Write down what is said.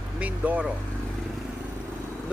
Mindoro.